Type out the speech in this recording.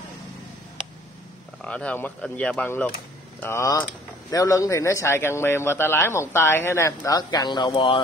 Đó, thấy không, mắt in da băng luôn. Đó, đeo lưng thì nó xài cần mềm và tay lái một tay ha nè. Đó, cần đầu bò.